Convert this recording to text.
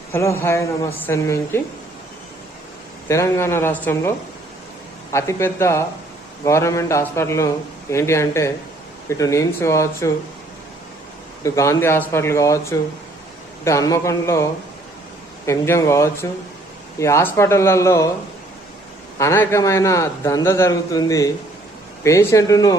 Hello hi నమస్తే. మీకు తెలంగాణ రాష్ట్రంలో అతిపెద్ద గవర్నమెంట్ హాస్పిటల్ ఏంటి అంటే ఇటు నిమ్స్ కావచ్చు, ఇటు గాంధీ హాస్పిటల్ కావచ్చు, ఇటు హన్మకొండలో ఎంజిఎం కావచ్చు. ఈ హాస్పిటళ్ళల్లో అనేకమైన దంద జరుగుతుంది. పేషెంట్ను.